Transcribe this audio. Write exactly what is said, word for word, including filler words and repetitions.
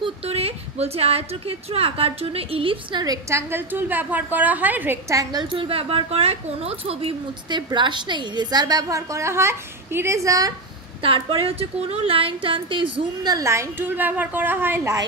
উত্তরে বলছে আয়তক্ষেত্র আঁকার জন্য ইলিপস না রেক্ট্যাঙ্গেল টুল ব্যবহার করা হয়? রেক্ট্যাঙ্গেল টুল ব্যবহার করা হয়। কোনো ছবি মুছতে ব্রাশ না ইরেজার ব্যবহার করা হয়? ইরেজার। তারপরে হচ্ছে কোনো লাইন টানতে জুম না লাইন টুল ব্যবহার করা হয়? লাইন।